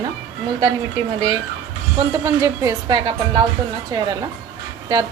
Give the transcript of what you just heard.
ना मुलतानी मिट्टीमध्ये कोणतं पण जे फेस पॅक आपण लावतो ना चेहऱ्याला, त्यात.